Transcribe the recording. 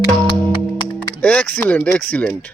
Excellent, excellent.